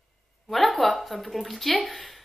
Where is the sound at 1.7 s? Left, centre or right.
Left.